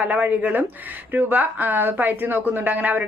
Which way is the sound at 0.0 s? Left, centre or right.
Right.